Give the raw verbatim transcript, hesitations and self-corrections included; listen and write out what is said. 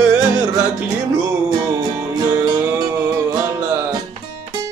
Κλείνουν. Αλλά.